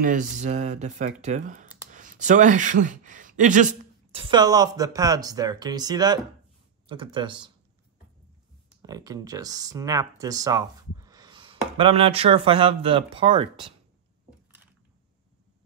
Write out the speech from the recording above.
Is defective. So actually, it just fell off the pads there. Can you see that? Look at this. I can just snap this off. But I'm not sure if I have the part.